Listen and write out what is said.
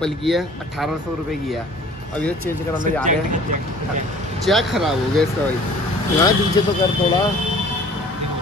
Apple की है, 1800 रुपये की है। अब ये चेंज कराने जा रहे हैं। जैक खराब हो गया इसका भाई। यहाँ नीचे तो कर थोड़ा।